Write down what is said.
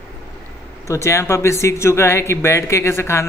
तो चैम्प अभी सीख चुका है कि बैठ के कैसे खाना।